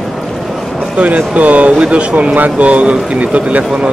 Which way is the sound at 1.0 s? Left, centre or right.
Right.